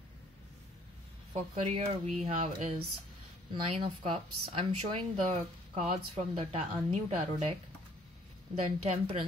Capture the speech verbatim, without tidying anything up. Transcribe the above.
For career, we have is Nine of Cups. I'm showing the cards from the ta- uh, new tarot deck. Then Temperance.